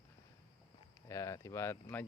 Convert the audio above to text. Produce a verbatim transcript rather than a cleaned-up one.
เอ่อที่ว่ามา